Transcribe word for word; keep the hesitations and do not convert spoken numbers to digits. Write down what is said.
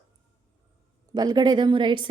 ಬಲಗಡೆ ದಮ್ಮು ರೈಟ್.